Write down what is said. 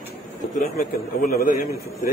دكتور أحمد كان أول ما بدا يعمل في ال track.